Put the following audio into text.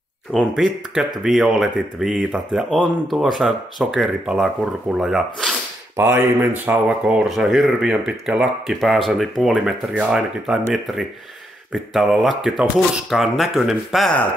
On pitkät violetit viitat ja on tuossa sokeripala kurkulla ja paimensauva kourassa, hirviän pitkä lakki päässä, niin puoli metriä ainakin tai metri pitää olla lakki, että on hurskaan näköinen päältä.